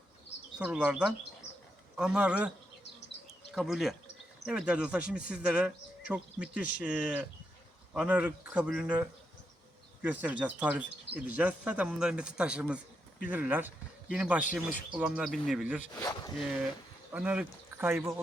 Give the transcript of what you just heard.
Sorulardan anarı kabulü. Evet değerli dostlar, şimdi sizlere çok müthiş anarı kabulünü göstereceğiz, tarif edeceğiz. Zaten bunları meslektaşlarımız bilirler. Yeni başlamış olanlar bilmeyebilir. Anarı kaybı.